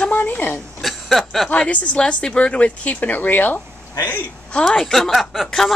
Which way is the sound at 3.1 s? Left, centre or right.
Left.